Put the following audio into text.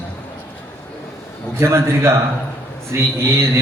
ముఖ్యమంత్రిగా శ్రీ ఏ.